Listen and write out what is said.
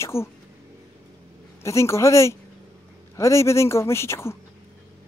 Betinko, hledej. Hledej, Betinko, myšičku.